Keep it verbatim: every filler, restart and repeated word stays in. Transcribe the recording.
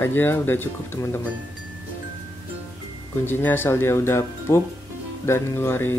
Aja udah cukup teman-teman. Kuncinya asal dia udah pup dan ngeluarin.